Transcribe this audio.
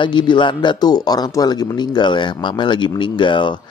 Lagi dilanda tuh orang tua lagi meninggal ya, mama lagi meninggal.